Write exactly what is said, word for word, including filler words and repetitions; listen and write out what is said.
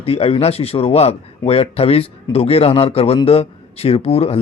अविनाश ईश्वर वाघ, वय अठ्ठावीस, दोघे राहणार करवंद, शिरपूर.